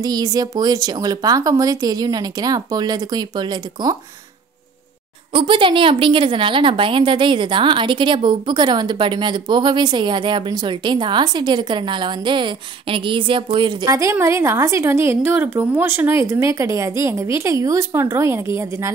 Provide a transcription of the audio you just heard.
ஈஸியாக போயிடுச்சு. உங்களுக்கு பார்க்கும் போதே தெரியும்னு நினைக்கிறேன், அப்போ உள்ளதுக்கும் இப்போ உள்ளதுக்கும். உப்பு தண்ணி அப்படிங்கிறதுனால நான் பயந்ததே இதுதான். அடிக்கடி அப்போ உப்பு கரை வந்து படுமே, அது போகவே செய்யாதே அப்படின்னு சொல்லிட்டு இந்த ஆசிட் இருக்கிறனால வந்து எனக்கு ஈஸியாக போயிடுது. அதே மாதிரி இந்த ஆசிட் வந்து எந்த ஒரு ப்ரொமோஷனும் எதுவுமே கிடையாது. எங்கள் வீட்டில் யூஸ் பண்ணுறோம், எனக்கு அது நல்லா.